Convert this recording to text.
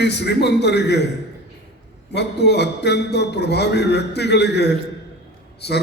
ಶ್ರೀಮಂತರಿಗೆ ಮತ್ತು ಅತ್ಯಂತ ಪ್ರಭಾವಿ ವ್ಯಕ್ತಿಗಳಿಗೆ.